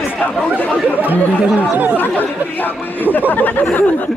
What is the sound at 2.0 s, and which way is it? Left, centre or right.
A man's voice, left.